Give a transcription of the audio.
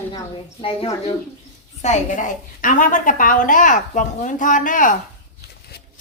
พี่น้องเอ้ย ได้ยอดอยู่ ใส่ก็ได้ เอามาเบิดกระเป๋าเด้อ กล่องเงินทอนเด้อ